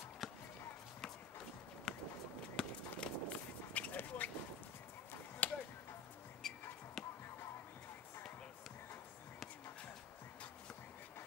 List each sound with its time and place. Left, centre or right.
0.2 s a sound: centre
1.9 s a sound: centre
2.5 s run: centre
5.4 s chop: left
6.4 s basketball bounce: centre
7.0 s music: centre